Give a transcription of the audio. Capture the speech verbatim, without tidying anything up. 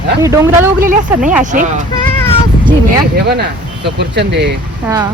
हे डोंगराला उगलेली असतात नाही असे झिनिया? हे बघ ना, सफरचंद आहे. हा.